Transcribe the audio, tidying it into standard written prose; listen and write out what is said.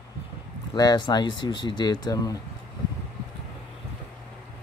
Last night, you see what she did to me?